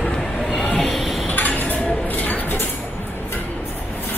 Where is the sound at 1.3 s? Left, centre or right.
Left.